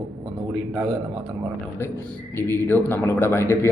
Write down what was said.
ഒന്നുകൂടി ഉണ്ടാകുക എന്ന് മാത്രം പറഞ്ഞുകൊണ്ട് ഈ വീഡിയോ നമ്മളിവിടെ വൈൻഡപ്പ്.